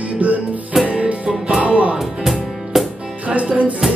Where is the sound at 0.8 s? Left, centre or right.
Right.